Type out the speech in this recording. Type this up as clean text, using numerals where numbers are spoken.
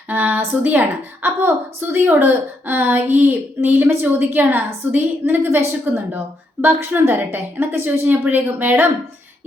സുധിയാണ്. അപ്പോൾ സുധിയോട് ഈ നീലിമ ചോദിക്കുകയാണ്, സുധി നിനക്ക് വിശക്കുന്നുണ്ടോ, ഭക്ഷണം തരട്ടെ എന്നൊക്കെ ചോദിച്ചു കഴിഞ്ഞപ്പോഴേക്കും മേഡം